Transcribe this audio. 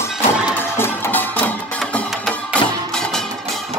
(no speech)